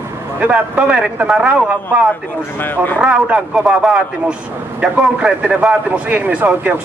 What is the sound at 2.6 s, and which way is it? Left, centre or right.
Speech, left.